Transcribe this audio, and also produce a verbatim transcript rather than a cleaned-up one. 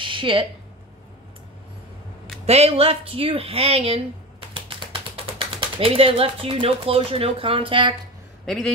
shit. They left you hanging. Maybe they left you no closure, no contact. Maybe they